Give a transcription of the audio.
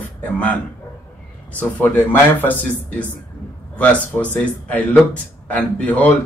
A man. So my emphasis is verse 4 says, "I looked and behold,